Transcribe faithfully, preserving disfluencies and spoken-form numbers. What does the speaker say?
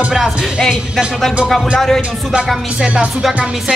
Ey, dentro del vocabulario hay un suda camiseta, suda camiseta.